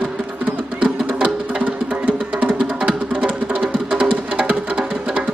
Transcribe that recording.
(no speech)